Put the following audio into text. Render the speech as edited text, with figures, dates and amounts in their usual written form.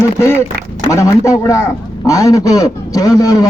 కాబట్టి మనమంతా కూడా ఆయనకు చేదోడు.